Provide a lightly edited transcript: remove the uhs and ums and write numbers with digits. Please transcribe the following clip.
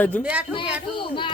તું. બેઠું બેઠું.